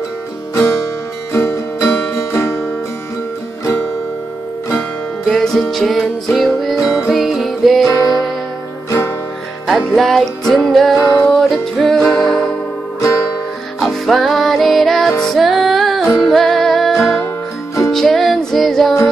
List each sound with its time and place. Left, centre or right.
1.3 s music: left
5.2 s music: centre
6.8 s music: left
7.1 s music: centre
9.7 s music: centre
13.7 s music: centre